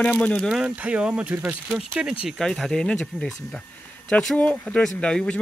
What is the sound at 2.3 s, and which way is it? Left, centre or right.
Speech, centre.